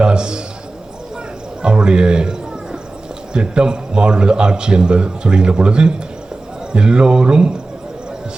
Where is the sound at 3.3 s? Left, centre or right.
Right.